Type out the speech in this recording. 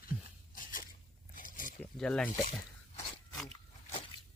Okay, ಜಲ್ಲಂಟೆ.